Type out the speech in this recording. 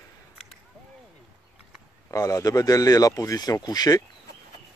Voilà، دابا دار ليه la position couchée.